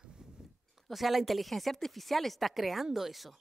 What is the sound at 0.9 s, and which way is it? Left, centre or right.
Speech, centre.